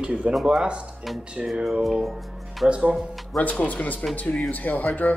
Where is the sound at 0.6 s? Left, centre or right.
Right.